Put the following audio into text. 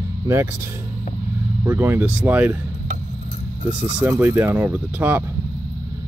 Next, we're going to slide this assembly down over the top.